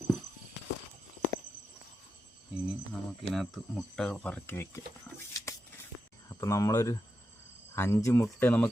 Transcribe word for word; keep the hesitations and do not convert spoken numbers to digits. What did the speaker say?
ഇനി നമുക്കിതിനകത്ത് മുട്ടകൾ പറക്കി വെക്കാം. അപ്പോൾ നമ്മളൊരു അഞ്ച് മുട്ട നമുക്ക്.